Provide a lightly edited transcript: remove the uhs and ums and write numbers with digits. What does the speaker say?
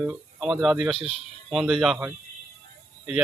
আমাদের আদিবাসীর সম্বন্ধে যা হয়। এই।